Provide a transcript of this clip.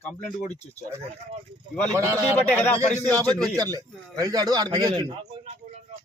Complaint కూడా ఇచ్చి వచ్చారు. ఇవాళ ఈ గుట్ట తీయబట్టే కదా పరిస్థితి వచ్చింది. కాబట్టి వచ్చారులే. రవిగాడు ఆడ దిగేసిండు.